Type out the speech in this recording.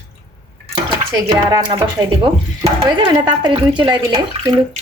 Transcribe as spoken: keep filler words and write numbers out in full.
হচ্ছে গিয়া রান্না বসাই দেবো। হয়ে যাবে না তাড়াতাড়ি দুই চুলায় দিলে, কিন্তু।